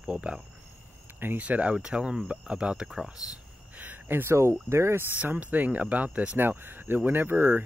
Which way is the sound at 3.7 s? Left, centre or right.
Right.